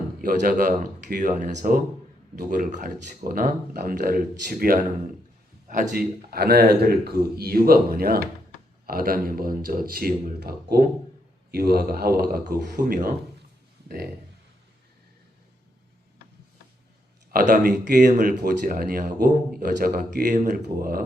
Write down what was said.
여자가 교회 안에서 누구를 가르치거나 남자를 지배하는 하지 않아야 될 그 이유가 뭐냐? 아담이 먼저 지음을 받고 이와가 하와가 그 후며, 네. 아담이 꾀임을 보지 아니하고 여자가 꾀임을 보아.